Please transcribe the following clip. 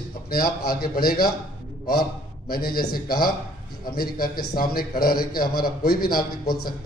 अपने आप आगे बढ़ेगा। और मैंने जैसे कहा कि अमेरिका के सामने खड़ा रह के हमारा कोई भी नागरिक बोल सकता।